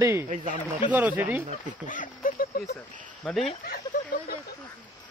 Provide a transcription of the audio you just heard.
কি করো সেটি? বাড়ি।